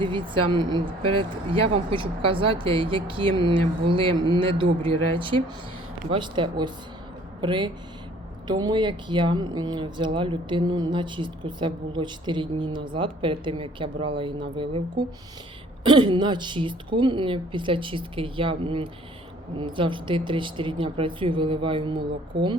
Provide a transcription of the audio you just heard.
Дивіться, я вам хочу показати, які були недобрі речі. Бачите, ось при тому, як я взяла людину на чистку. Це було 4 дні назад, перед тим, як я брала її на виливку. На чистку. Після чистки я завжди 3-4 дня працюю, виливаю молоко.